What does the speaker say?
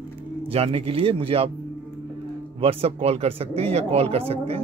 जानने के लिए मुझे आप व्हाट्सअप कॉल कर सकते हैं या कॉल कर सकते हैं।